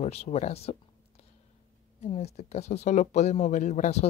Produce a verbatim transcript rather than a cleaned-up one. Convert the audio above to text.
Mover su brazo. En este caso solo puede mover el brazo.